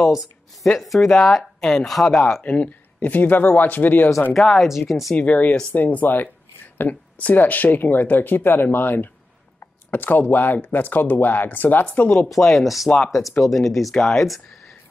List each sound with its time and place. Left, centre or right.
0.7 s speech: centre
2.4 s speech: left
4.3 s speech: centre
5.1 s speech: left
12.3 s speech: centre